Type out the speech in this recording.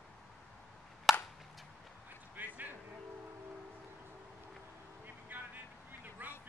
That's a base hit. Even got it in between the rope.